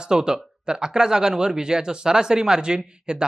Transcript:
होतं, तर 11 जागांवर विजयाचं सरासरी मार्जिन हे 10.